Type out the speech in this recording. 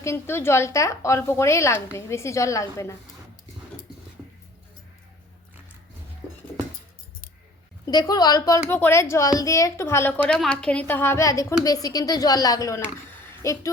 কিন্তু জলটা অল্প করেই লাগবে, বেশি জল লাগবে না। দেখুন অল্প অল্প করে জল দিয়ে একটু ভালো করে মাখিয়ে নিতে হবে। আর দেখুন বেশি কিন্তু জল লাগলো না, একটু।